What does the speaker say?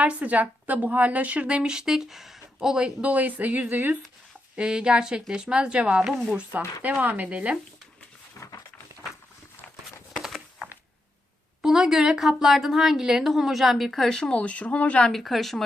Her sıcaklıkta buharlaşır demiştik. Dolayısıyla %100 gerçekleşmez. Cevabım Bursa. Devam edelim. Buna göre kaplardan hangilerinde homojen bir karışım oluşur? Homojen bir karışım